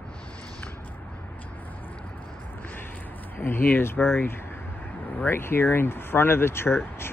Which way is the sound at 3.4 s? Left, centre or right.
Left.